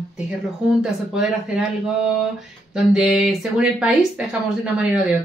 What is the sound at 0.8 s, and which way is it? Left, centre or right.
Speech, centre.